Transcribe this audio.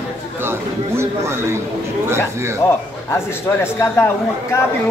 Claro, muito além de trazer. Ó, as histórias, cada uma cabe.